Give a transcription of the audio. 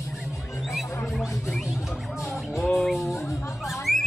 Wow.